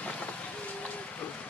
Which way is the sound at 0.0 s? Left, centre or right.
Left.